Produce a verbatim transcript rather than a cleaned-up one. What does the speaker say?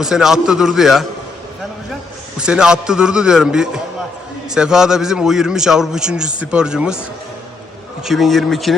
Bu seni attı durdu ya. Bu seni attı durdu diyorum. Bir Sefa da bizim U yirmi üç Avrupa üçüncü sporcumuz. iki bin yirmi ikinin.